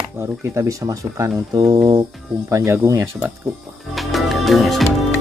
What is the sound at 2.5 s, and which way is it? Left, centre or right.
Speech, right.